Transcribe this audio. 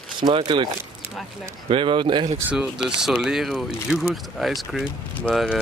Smakelijk. Smakelijk. Wij wouden eigenlijk zo de Solero yoghurt ice cream, maar